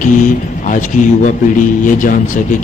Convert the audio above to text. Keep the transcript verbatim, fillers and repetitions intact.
कि आज की युवा पीढ़ी ये जान सके।